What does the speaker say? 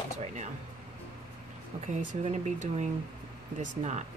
Right now. Okay, so we're going to be doing this knot.